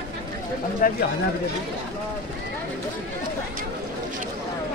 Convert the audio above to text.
अन्दाजी 1000 रुपियाँ।